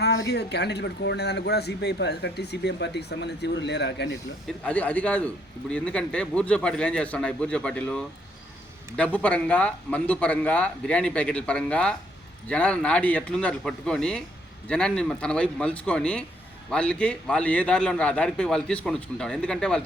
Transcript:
స్థానాలకి క్యాండిడేట్లు పెట్టుకోవడం దానికి కూడా సిపిఐ కట్టి సిపిఎం పార్టీకి సంబంధించి ఎవరు లేరా క్యాండిడేట్లు? అది కాదు. ఇప్పుడు ఎందుకంటే బూర్జో పార్టీలు ఏం చేస్తున్నాయి? బూర్జో పార్టీలు డబ్బు పరంగా, మందు పరంగా, బిర్యానీ ప్యాకెట్ల పరంగా జనాల నాడి ఎట్లుందో అట్లా పట్టుకొని జనాన్ని తన వైపు మలుచుకొని వాళ్ళకి వాళ్ళు ఏ దారిలో ఉన్నారో ఆ దారిపై వాళ్ళు తీసుకొని వచ్చుకుంటారు. ఎందుకంటే వాళ్ళు.